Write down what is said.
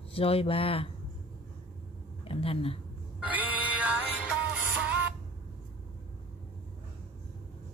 Rồi ba âm thanh nè.